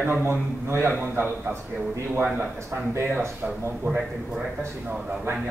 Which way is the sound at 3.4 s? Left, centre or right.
Centre.